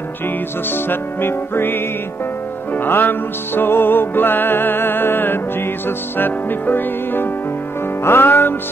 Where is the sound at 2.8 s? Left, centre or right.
Left.